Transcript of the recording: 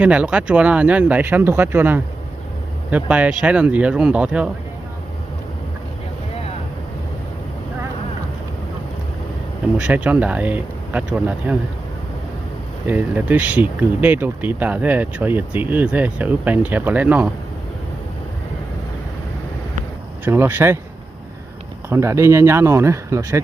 Kiag nram lub qab tsua no, nyob nram ib sab ntug qab tsua no. Yog pais saib no ntxim yuav zoo ntov thiab. Mus saib tsob nram qab tsua nrad thiab. Lawv twb sim kwm dej rau tid tas thiab, tshuav yawm txiv wb thiab, xyov wb pais nrhiav puas laib noj. Tseem los saib qhov nram dej nyab nyab no na, los saib.